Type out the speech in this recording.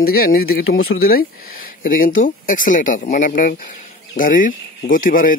দিকে নিচ দিকে একটু মুচড় দিলেই এটা কিন্তু অ্যাক্সেলেটার, মানে আপনার গাড়ির গতি বাড়িয়ে।